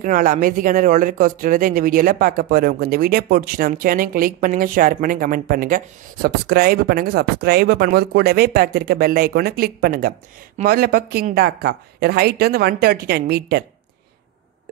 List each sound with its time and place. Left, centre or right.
0.0 s speech: right